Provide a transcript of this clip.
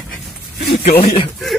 Geli.